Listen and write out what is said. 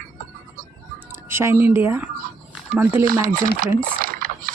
Shine India monthly magazine friends.